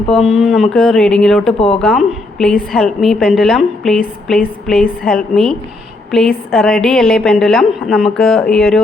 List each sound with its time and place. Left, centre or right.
0.1 s a woman's voice: centre
1.5 s speech: left
1.8 s a woman's voice: centre